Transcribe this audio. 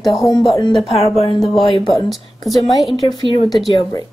The home button, the power button, the volume buttons, because it might interfere with the jailbreak.